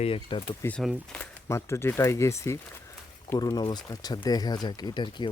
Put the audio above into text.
এই একটা তো পিছন মাত্র যেটাই গেছি, করুণ অবস্থা। আচ্ছা দেখা যাক এটার কি।